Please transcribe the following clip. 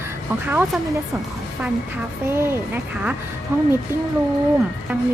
ของเขาจะมีในส่วนของ Fun Cafe นะคะ ห้อง meeting room ยังมี